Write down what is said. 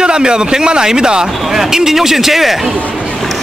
하면 100만 아닙니다. 임진용 씨는 제외.